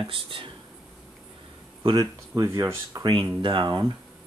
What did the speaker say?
Next, put it with your screen down.